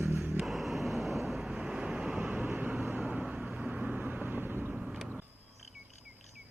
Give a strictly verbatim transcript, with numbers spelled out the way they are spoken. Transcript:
(no speech)